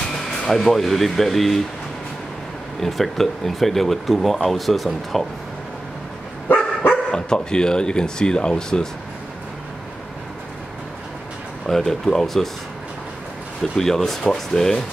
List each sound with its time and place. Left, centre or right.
0.5 s speech: centre
2.8 s speech: centre
6.9 s speech: centre
11.6 s speech: centre
13.7 s speech: centre